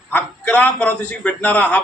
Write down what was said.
11 पारितोषिक भेटणारा हा.